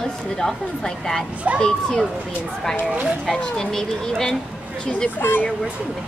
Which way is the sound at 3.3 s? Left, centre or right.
Centre.